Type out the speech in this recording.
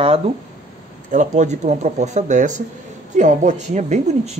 Ela pode ir para uma proposta dessa, que é uma botinha bem bonitinha.